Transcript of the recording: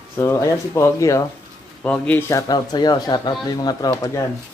So, ayan si Pogi, oh. Pogi, shout out sa'yo. Shout out mo yung mga tropa dyan.